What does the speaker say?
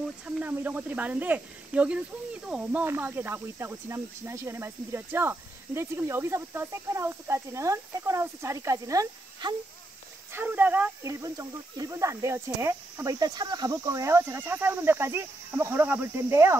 참나무 이런 것들이 많은데 여기는 송이도 어마어마하게 나고 있다고 지난 시간에 말씀드렸죠. 근데 지금 여기서부터 세컨하우스까지는, 세컨하우스 자리까지는 한 차로다가 1분 정도, 1분도 안 돼요, 채. 한번 이따 차로 가볼 거예요. 제가 차 세우는 데까지 한번 걸어가 볼 텐데요.